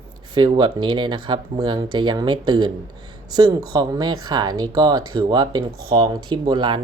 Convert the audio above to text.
Feel แบบนี้เลยนะครับ เมืองจะยังไม่ตื่น ซึ่งคลองแม่ข่านี้ก็ถือว่าเป็นคลองที่โบราณ